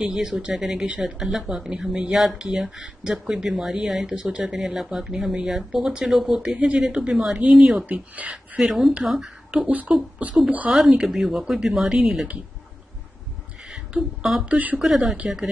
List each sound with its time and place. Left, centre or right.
0.0 s speech: centre
0.8 s speech: centre
1.2 s speech: centre
8.6 s speech: centre
9.7 s speech: right
10.7 s speech: centre
14.4 s speech: right
14.8 s speech: centre